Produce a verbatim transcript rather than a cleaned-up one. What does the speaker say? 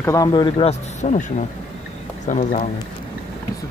Arkadan böyle biraz tutsana şunu. Sana zahmet.